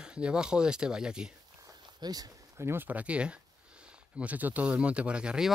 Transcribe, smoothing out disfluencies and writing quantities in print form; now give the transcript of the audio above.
Debajo de este valle aquí. ¿Veis? Venimos por aquí, ¿eh? Hemos hecho todo el monte por aquí arriba.